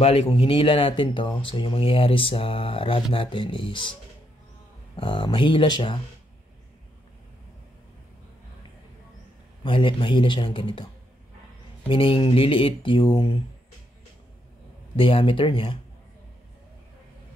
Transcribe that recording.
Bali, kung hinila natin to, so yung mangyayari sa rod natin is mahila siya. Mahila siya ng ganito. Meaning, liliit yung diameter niya.